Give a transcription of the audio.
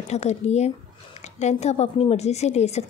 इकट्ठा कर लिया है। लेंथ आप अपनी मर्ज़ी से ले सकते।